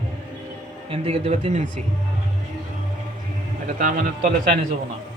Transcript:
N দিকে দেবে 3 ইঞ্চি, এটা তার মানে তলে চাইনিজ হবো না।